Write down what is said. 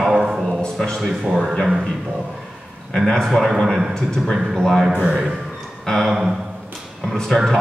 Powerful, especially for young people. And that's what I wanted to bring to the library. I'm going to start talking.